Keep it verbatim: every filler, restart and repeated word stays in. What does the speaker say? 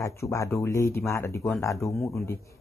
Cuɓa dow leydi maɗa ndi gonɗa dow muɗum ndi.